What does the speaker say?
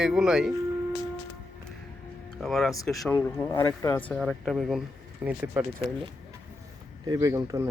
এগুলাই আমার আজকের সংগ্রহ। আরেকটা আছে, আরেকটা বেগুন নিতে পারি চাইলে। এই বেগুনটা।